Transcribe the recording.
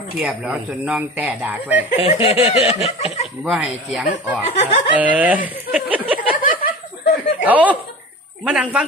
เทียบแล้วส่วนน้องแต่ดากไว้ บ่ให้เสียงออก เออ เอามานั่งฟัง